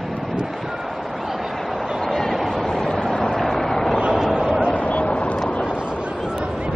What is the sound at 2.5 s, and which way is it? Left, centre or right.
Vehicle, centre.